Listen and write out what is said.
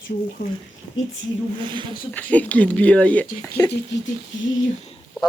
Чухали. І ці люблять так, щоб Кіт бігає. Такі, такі, такі.